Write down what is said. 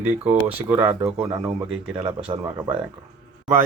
Hindi ko sigurado kung anong magiging kinalabasan, mga kabayan ko.